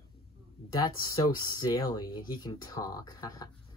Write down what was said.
That's so silly. He can talk.